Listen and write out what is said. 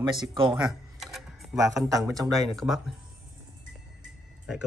Mexico ha. Và phân tầng bên trong đây là các bác này. Đấy, các